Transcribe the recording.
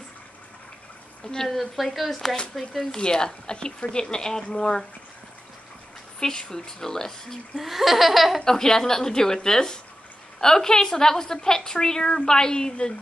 No, the Plecos, giant Plecos. Yeah, I keep forgetting to add more fish food to the list. Okay, that has nothing to do with this. Okay, so that was the pet treater by the